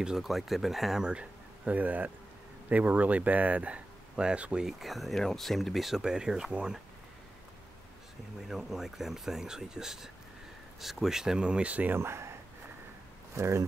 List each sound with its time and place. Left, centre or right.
0.0 s speech: centre
4.6 s speech: centre
8.5 s speech: centre
12.0 s speech: right